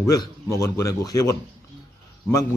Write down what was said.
Wér moo gën gone gu xiibon. Mag mu.